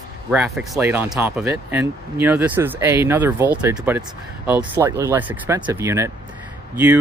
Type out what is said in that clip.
Graphics laid on top of it. And, you know, this is another Voltage, but it's a slightly less expensive unit. You